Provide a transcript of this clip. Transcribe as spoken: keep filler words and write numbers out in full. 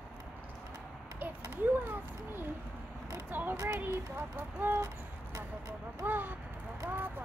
If you ask me, it's already blah, blah, blah, blah, blah, blah, blah, blah, blah, blah, blah.